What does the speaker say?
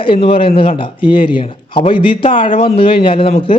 എന്ന് പറയുന്നത് കണ്ട ഈ ഏരിയയാണ്. അപ്പോൾ ഇത് ഈ താഴെ വന്നു കഴിഞ്ഞാൽ നമുക്ക്